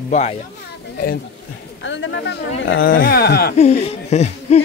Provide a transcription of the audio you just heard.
Vaya. ¿A dónde más vamos? Ah.